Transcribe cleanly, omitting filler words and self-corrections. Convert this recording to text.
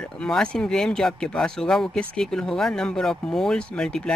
मास इन ग्राम जो आपके पास होगा वो किसके इक्वल होगा, number of moles multiply.